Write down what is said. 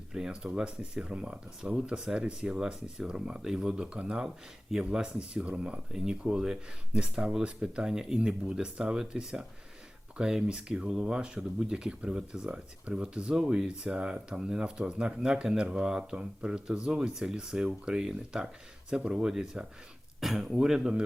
Підприємство власності громада. Славута Сервіс є власністю громади. І водоканал є власністю громади. І ніколи не ставилось питання і не буде ставитися, поки я міський голова, щодо будь-яких приватизацій. Приватизовується там не Нафтогаз, НАК «Енергоатом», приватизовуються ліси України. Так, це проводиться урядом.